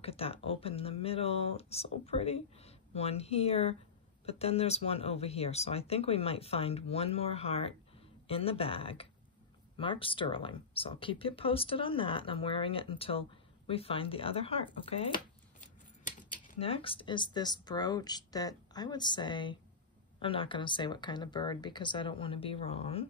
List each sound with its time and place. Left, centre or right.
0.0 s speech: left
16.0 s speech: left